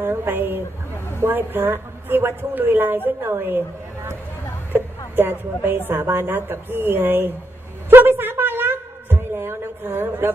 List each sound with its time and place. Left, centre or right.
0.0 s a woman's voice: right
7.9 s a sound: right
9.3 s a woman's voice: right